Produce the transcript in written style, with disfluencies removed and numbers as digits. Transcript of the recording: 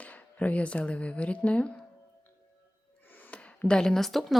Пров'язали виворітною. Далі наступна.